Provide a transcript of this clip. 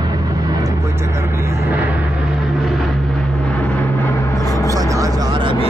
कोई चक्कर नहीं है। दूसरा जहाज आ रहा है अभी।